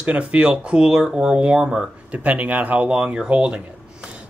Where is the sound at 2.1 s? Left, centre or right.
Right.